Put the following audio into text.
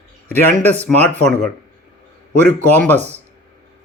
രണ്ട് സ്മാർട്ട് ഫോണുകൾ, ഒരു കോമ്പസ്.